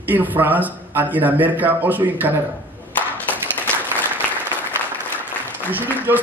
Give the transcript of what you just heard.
In France and in America, also in Canada. You shouldn't just